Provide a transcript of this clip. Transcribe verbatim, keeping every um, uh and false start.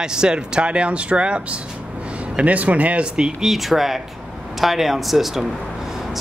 Nice set of tie-down straps, and this one has the E-Track tie-down system.